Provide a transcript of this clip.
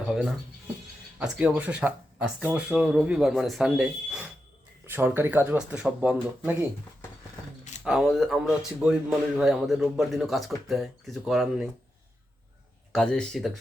হবে না। আজকে অবশ্য রবিবার, মানে সানডে, সরকারি কাজ বাজ তো সব বন্ধ নাকি? আমরা হচ্ছি গরিব মানুষ ভাই, আমাদের রোববার দিনও কাজ করতে হয়, কিছু করার নেই। কাজে এসেছি।